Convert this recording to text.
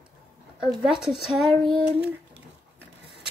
A vegetarian.